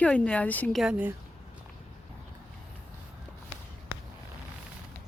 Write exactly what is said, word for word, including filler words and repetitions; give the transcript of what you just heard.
피어 있네요. 아주 신기하네요.